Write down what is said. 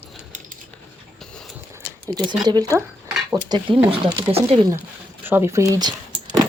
এই ড্রেসিং টেবিলটা প্রত্যেক দিন মুছতে হবে। ড্রেসিং টেবিল না, সবই, ফ্রিজ।